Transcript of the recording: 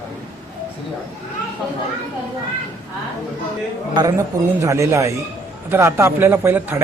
गाऱ्हाणं पुरवून झालेलं आहे. तर आता आपल्याला पहिलं थड्या.